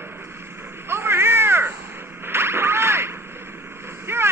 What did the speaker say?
Over here! All right! Here I